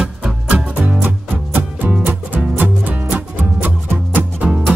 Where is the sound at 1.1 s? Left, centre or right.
Right.